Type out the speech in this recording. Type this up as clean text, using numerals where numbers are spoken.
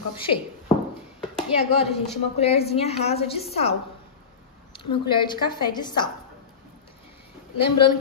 Copo cheio. E agora, gente, uma colherzinha rasa de sal. Uma colher de café de sal. Lembrando